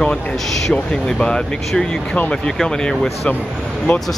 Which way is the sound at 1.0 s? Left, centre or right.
Centre.